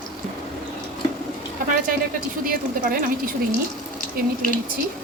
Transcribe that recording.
আপনারা চাইলে একটা টিস্যু দিয়ে তুলতে পারেন, আমি টিস্যু দিইনি, এমনি তুলে নিচ্ছি।